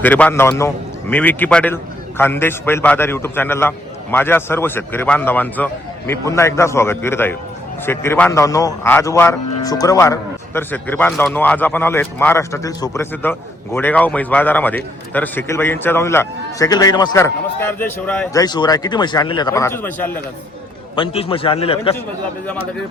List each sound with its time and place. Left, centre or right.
0.0 s a man's voice: centre
20.9 s a man's voice: centre